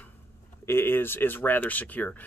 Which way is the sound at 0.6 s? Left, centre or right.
Left.